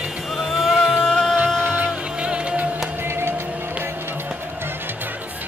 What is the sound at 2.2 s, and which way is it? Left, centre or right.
Music, right.